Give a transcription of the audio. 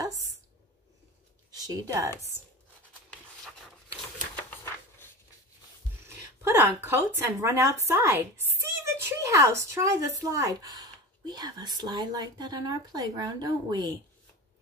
Yes, she does. Put on coats and run outside. See the treehouse, try the slide. We have a slide like that on our playground, don't we?